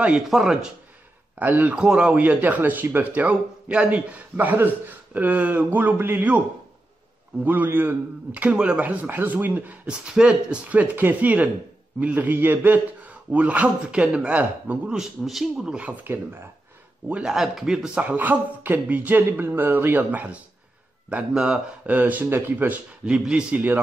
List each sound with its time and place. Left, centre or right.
0.3 s speech: centre
1.4 s a man's voice: right
1.8 s a man's voice: centre
7.4 s a man's voice: right
9.8 s a man's voice: centre
15.0 s a man's voice: centre
17.1 s speech: centre
18.0 s a man's voice: right
21.1 s speech: centre
21.8 s a man's voice: right
23.0 s speech: centre